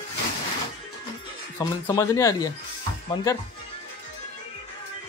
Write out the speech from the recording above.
समझ नहीं आ रही है, बंद कर।